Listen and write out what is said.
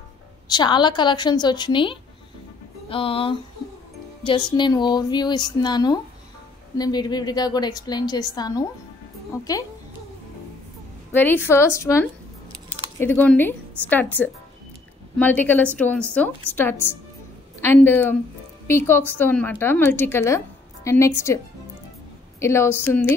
చాలా కలెక్షన్స్ వచ్చినాయి. జస్ట్ నేను ఓవర్ వ్యూ ఇస్తున్నాను, నేను విడివిడిగా కూడా ఎక్స్ప్లెయిన్ చేస్తాను. Okay, very first one ఇదిగోండి, studs, multi colour స్టోన్స్తో studs and పీకాక్స్తో అనమాట, multi colour. And next ఇలా వస్తుంది.